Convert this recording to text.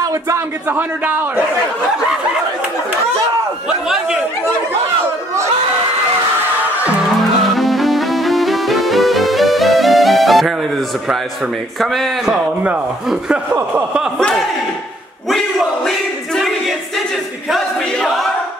Out with Dom gets $100. What do I get? Apparently there's a surprise for me. Come in! Oh no. Ready! We won't leave until we get stitches because we are.